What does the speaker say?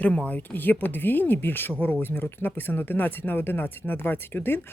Тримають. Є подвійні більшого розміру. Тут написано 11 на 11 на 21.